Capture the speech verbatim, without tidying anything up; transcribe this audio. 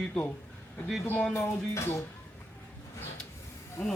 Dito. Eh di dumaan na ako dito. Ano?